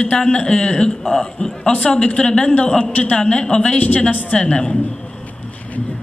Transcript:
Osoby, które będą odczytane, o wejście na scenę.